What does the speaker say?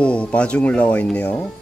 마중을 나와 있네요.